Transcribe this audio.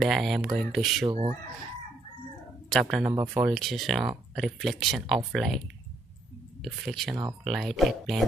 Today I am going to show chapter number 4, reflection of light. Reflection of light at plane.